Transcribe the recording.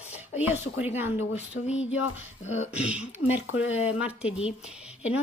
Io sto caricando questo video martedì e non.